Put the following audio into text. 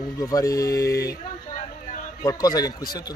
Voluto fare qualcosa che in questo momento